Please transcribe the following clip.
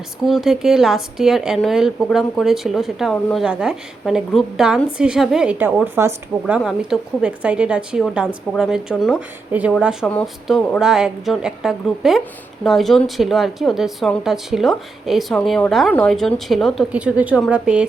School থেকে last year annual programme করেছিল, সেটা অন্য জায়গায়, মানে গ্রুপ ডান্স হিসাবে এটা ওর ফার্স্ট প্রোগ্রাম। আমি তো খুব এক্সাইটেড আছি ওর ডান্স প্রোগ্রামের জন্য। এই যে ওরা সমস্ত, ওরা একজন একটা গ্রুপে 9 জন ছিল আর কি, ওদের সংটা ছিল, এই সঙ্গে ওরা 9 জন ছিল। তো কিছু কিছু আমরা পেয়েছি।